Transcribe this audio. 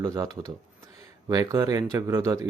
जात होतं. वायकर यांच्या विरोधात.